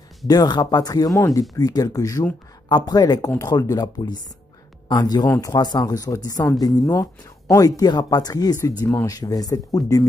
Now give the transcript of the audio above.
D'un rapatriement depuis quelques jours après les contrôles de la police. Environ 300 ressortissants béninois ont été rapatriés ce dimanche 27 août.